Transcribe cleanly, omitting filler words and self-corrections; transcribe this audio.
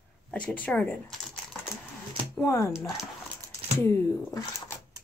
Let's get started. 1, 2,